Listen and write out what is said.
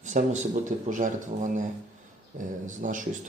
Все мусить бути пожертвуване з нашої сторони.